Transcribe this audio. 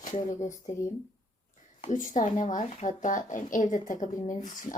Şöyle göstereyim. 3 tane var. Hatta evde takabilmeniz için.